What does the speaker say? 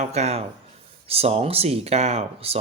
99 249.